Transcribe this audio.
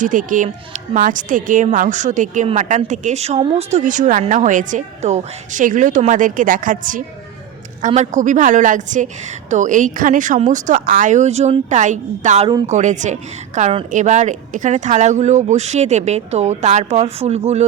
থেকে, মাছ থেকে, মাংস থেকে, মাটন থেকে সমস্ত কিছু রান্না হয়েছে। তো সেগুলোই তোমাদেরকে দেখাচ্ছি। আমার খুবই ভালো লাগছে। তো এইখানে সমস্ত আয়োজনটাই দারুণ করেছে, কারণ এবার এখানে থালাগুলো বসিয়ে দেবে, তো তারপর ফুলগুলো।